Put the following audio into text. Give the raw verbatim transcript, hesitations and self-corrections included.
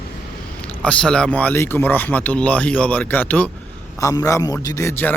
আসসালামু আলাইকুম রহমতুল্লাহি ওবরকাত। আমরা মসজিদের যারা।